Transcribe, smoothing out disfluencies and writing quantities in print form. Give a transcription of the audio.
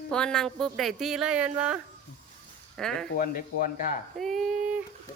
พอนั่งปุ๊บได้ที่เลยแม่นบ่ ฮะ เด็กป่วน เด็กป่วนค่ะ เอ้ย